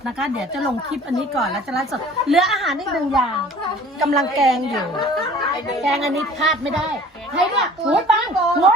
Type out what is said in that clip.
นะคะ เดี๋ยวจะลงคลิปอันนี้ก่อนแล้วจะไลฟ์สดเหลืออาหารอีกหนึ่งอย่างกำลังแกงอยู่ แกงอันนี้พลาดไม่ได้ให้เนี่ยโอ้ยปังโอ้ย